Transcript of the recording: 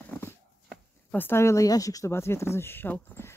Поставила ящик, чтобы от ветра защищал.